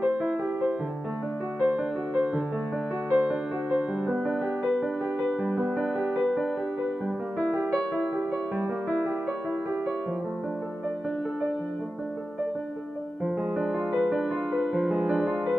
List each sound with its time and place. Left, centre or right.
1.6 s music: centre
5.5 s music: right
6.2 s music: centre
8.5 s music: centre
13.2 s music: centre
14.5 s music: centre
14.8 s music: centre